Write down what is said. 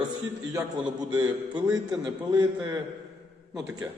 Розхід і як воно буде пилити, не пилити. Ну таке.